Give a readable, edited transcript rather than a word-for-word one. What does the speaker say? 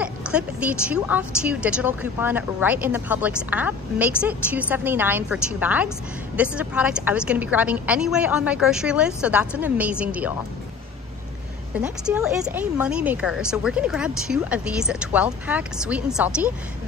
Clip the 2 off 2 digital coupon right in the Publix app, makes it $2.79 for 2 bags. This is a product I was gonna be grabbing anyway on my grocery list, so that's an amazing deal. The next deal is a moneymaker. So we're gonna grab 2 of these 12-pack sweet and salty.